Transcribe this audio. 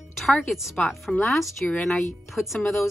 Target spot from last year, and I put some of those